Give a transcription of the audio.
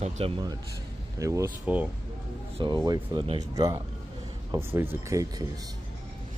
Not that much. It was full, so we'll wait for the next drop. Hopefully it's a K case.